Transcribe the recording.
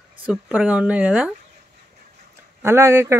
సూపర్గా ఉన్నాయి కదా. అలాగే ఇక్కడ.